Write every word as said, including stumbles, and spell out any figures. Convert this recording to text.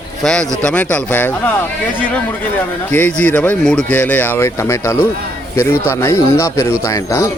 ఫయాజ్, టమాటాలు ఫయాజ్? కేజీ ఇరవై, మూడు కేజీ యాభై. కేజీ ఇరవై, మూడు కేజీల యాభై. టమాటాలు పెరుగుతున్నాయి, ఇంకా పెరుగుతాయంట.